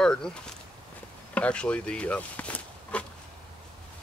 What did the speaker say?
Garden. Actually, the